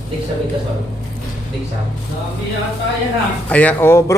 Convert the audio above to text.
Dixametasol. Dixa. Dami yata yan ah. Ayan, oh bro.